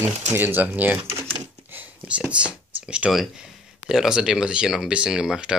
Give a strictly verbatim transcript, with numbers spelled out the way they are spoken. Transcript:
Mit den Sachen hier. Bis jetzt ziemlich toll. Ja, und außerdem, was ich hier noch ein bisschen gemacht habe.